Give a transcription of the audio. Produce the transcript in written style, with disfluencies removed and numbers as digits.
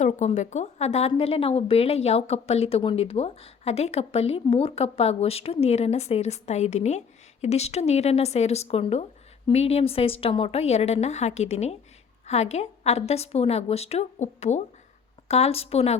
ತೊಳ್ಕೊಬೇಕು. ಅದಾದಮೇಲೆ ನಾವು ಬೇಳೆ ಯಾವ ಕಪ್ಪಲ್ಲಿ ತೊಗೊಂಡಿದ್ವೋ ಅದೇ ಕಪ್ಪಲ್ಲಿ 3 ಕಪ್ ಆಗುವಷ್ಟು ನೀರನ್ನು ಸೇರಿಸ್ತಾ ಇದ್ದೀನಿ. ಇದಿಷ್ಟು ನೀರನ್ನು ಸೇರಿಸ್ಕೊಂಡು medium size tomato 2 ಹಾಕಿದ್ದೀನಿ. ಹಾಗೆ ಅರ್ಧ ಸ್ಪೂನ್ ಆಗುವಷ್ಟು ಉಪ್ಪು, ಕಾಲು ಸ್ಪೂನ್.